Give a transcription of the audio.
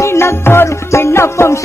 எனக்கொரு விண்ணப்பம்.